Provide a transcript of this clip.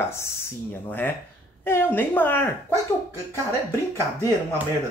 Gracinha, não é? É, o Neymar. Qual é que é o... Cara, é brincadeira uma merda.